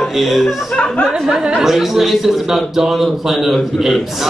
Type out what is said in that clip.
Is racist about Dawn of the Planet of the Apes.